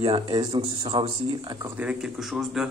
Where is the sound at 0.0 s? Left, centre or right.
Centre.